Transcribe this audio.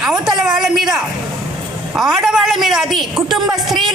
అవతల వాళ్ళ మీద, ఆడవాళ్ళ మీద, అది కుటుంబ స్త్రీ.